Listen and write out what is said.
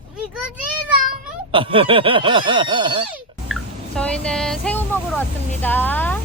이거지롱. 저희는 새우 먹으러 왔습니다.